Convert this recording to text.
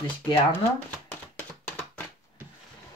Nicht gerne.